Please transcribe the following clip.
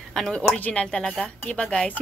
Ano, original talaga. Di ba, guys?